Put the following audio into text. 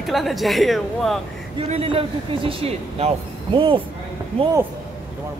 Kelana Jaya. Wow, you really love to crazy shit. Now, move, move. You don't want to.